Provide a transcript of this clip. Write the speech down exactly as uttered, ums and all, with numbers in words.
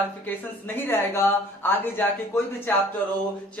Clarifications नहीं रहेगा, आगे जाके कोई भी चैप्टर हो।